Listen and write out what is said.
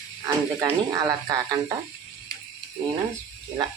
అందుకని అలా కాకుండా నేను ఇలా.